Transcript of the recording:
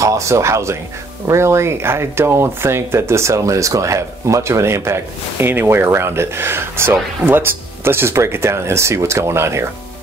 Cost of housing. Really, I don't think that this settlement is going to have much of an impact anyway around it. So let's just break it down and see what's going on here.